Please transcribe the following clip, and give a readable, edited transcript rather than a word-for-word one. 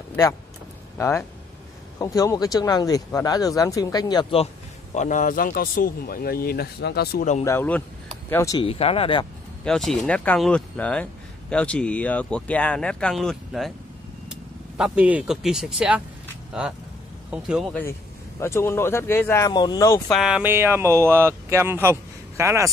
Đẹp. Đấy, không thiếu một cái chức năng gì và đã được dán phim cách nhiệt rồi. Còn răng cao su mọi người nhìn này, răng cao su đồng đều luôn. Keo chỉ khá là đẹp, keo chỉ nét căng luôn. Đấy, keo chỉ của Kia nét căng luôn. Đấy, tapi cực kỳ sạch sẽ. Đấy, không thiếu một cái gì. Nói chung nội thất ghế da màu nâu pha mê màu kem hồng khá là.